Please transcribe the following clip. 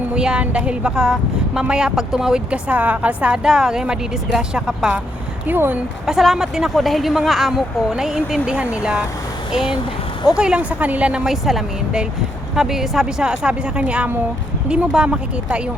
Mo yan dahil baka mamaya pag tumawid ka sa kalsada, kaya madidisgrasya ka pa. Yun, pasalamat din ako dahil yung mga amo ko, naiintindihan nila. And okay lang sa kanila na may salamin dahil sabi sa kanya amo, hindi mo ba makikita yung